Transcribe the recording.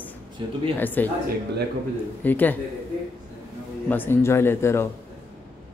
सेतु भी है ऐसे ही, एक ब्लैक कॉफी दे। ठीक है, बस एंजॉय लेते रहो।